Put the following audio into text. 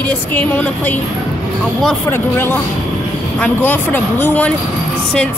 This game I want to play, I'm going for the gorilla. I'm going for the blue one since